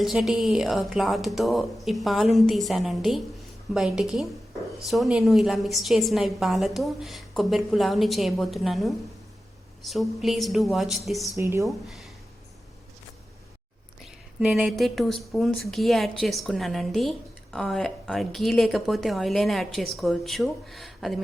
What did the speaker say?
పల్చటి క్లాత్తో ఈ పాలుని తీసానండి బయటికి. సో నేను ఇలా మిక్స్ చేసిన ఈ పాలతో కొబ్బరి పులావ్ని చేయబోతున్నాను. So please do watch this video. నేనైతే 2 స్పూన్స్ గీ యాడ్ చేసుకున్నానండి. గీ లేకపోతే ఆయిల్ అయినా యాడ్ చేసుకోవచ్చు, అది.